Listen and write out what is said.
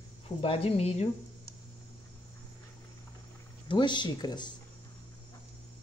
Fubá de milho, 2 xícaras.